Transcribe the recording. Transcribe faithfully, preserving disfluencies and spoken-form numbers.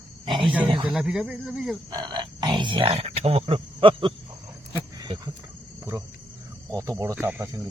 এই যে দেখুন, লাফিয়ে যাবে, লাফিয়ে যাবে। এই যে আরেকটা বড়, দেখুন পুরো কত বড় চাপড়া চিংড়ি।